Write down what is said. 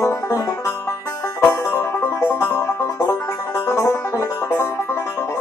(no speech)